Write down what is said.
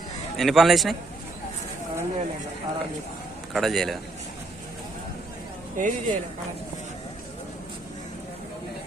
ఎన్ని పనులు వేసినాయి? కడలు చేయలేదా? ఏది చేయలే.